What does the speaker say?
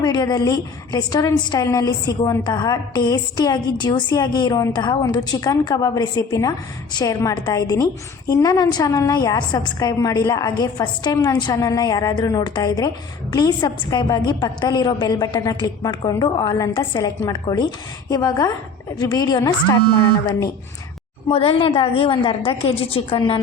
ವಿಡಿಯೋದಲ್ಲಿ ರೆಸ್ಟೋರೆಂಟ್ ಸ್ಟೈಲ್ನಲ್ಲಿ ಸಿಗುವಂತಹ ಟೇಸ್ಟಿಯಾಗಿ ಜ್ಯೂಸಿಯಾಗಿ ಇರುವಂತಹ ಒಂದು ಚಿಕನ್ ಕಬಾಬ್ ರೆಸಿಪಿನ ಶೇರ್ ಮಾಡ್ತಾ ಇದ್ದೀನಿ. ಇನ್ನು ನನ್ನ ಚಾನಲ್ನ ಯಾರು ಸಬ್ಸ್ಕ್ರೈಬ್ ಮಾಡಿಲ್ಲ, ಹಾಗೆ ಫಸ್ಟ್ ಟೈಮ್ ನನ್ನ ಚಾನಲ್ನ ಯಾರಾದರೂ ನೋಡ್ತಾ ಇದ್ದರೆ ಪ್ಲೀಸ್ ಸಬ್ಸ್ಕ್ರೈಬ್ ಆಗಿ ಪಕ್ಕದಲ್ಲಿರೋ ಬೆಲ್ ಬಟನ್ನ ಕ್ಲಿಕ್ ಮಾಡಿಕೊಂಡು ಆಲ್ ಅಂತ ಸೆಲೆಕ್ಟ್ ಮಾಡ್ಕೊಳ್ಳಿ. ಇವಾಗ ವಿಡಿಯೋನ ಸ್ಟಾರ್ಟ್ ಮಾಡೋಣ ಬನ್ನಿ. ಮೊದಲನೇದಾಗಿ ಒಂದು ಅರ್ಧ ಕೆಜಿ ಚಿಕನ್ನ.